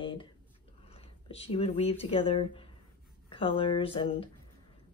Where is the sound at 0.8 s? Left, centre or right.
Left.